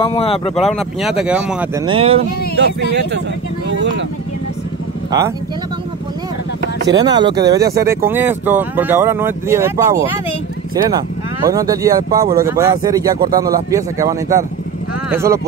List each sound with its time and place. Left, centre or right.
0.0 s speech: centre
0.6 s speech: centre
1.9 s speech: centre
3.7 s speech: right
6.9 s speech: centre